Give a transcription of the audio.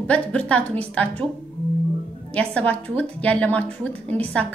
ብርታቱን ይስጣችሁ። ያሰባችሁት ያለማችሁት እንዲሳካ።